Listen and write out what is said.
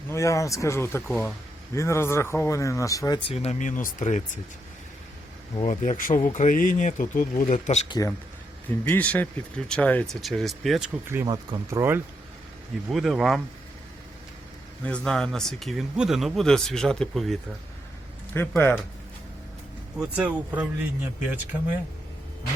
Ну, я вам скажу тако, він розрахований на Швецію на мінус 30. От, якщо в Україні, то тут буде Ташкент. Тим більше підключається через печку клімат-контроль і буде вам, не знаю, наскільки він буде, але буде освіжати повітря. Тепер оце управління печками.